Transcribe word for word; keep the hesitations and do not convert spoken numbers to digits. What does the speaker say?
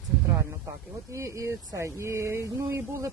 Центральну, так. І от і, і це, і, ну, і були.